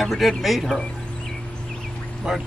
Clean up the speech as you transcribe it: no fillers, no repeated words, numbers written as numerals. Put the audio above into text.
Never did meet her. But